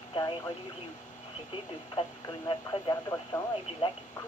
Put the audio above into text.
Caerleon, cité de Strathcona près d'Ardrossan et du lac.